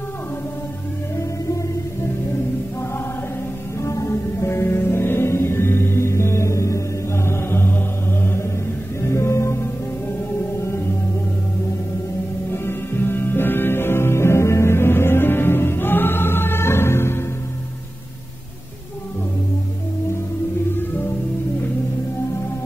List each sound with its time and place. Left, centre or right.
3.8 s music: left
12.6 s music: left
20.7 s music: left